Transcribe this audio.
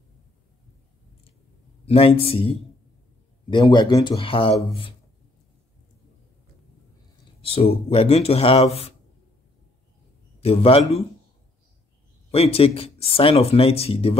90, then we are going to have, the value, when you take sine of 90, the